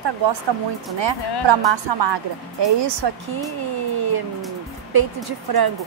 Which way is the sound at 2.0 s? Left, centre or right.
Right.